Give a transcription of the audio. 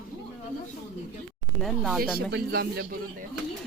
Не надо. Є ще бальзам для бороди.